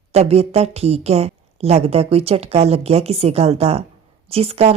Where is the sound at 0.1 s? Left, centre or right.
Right.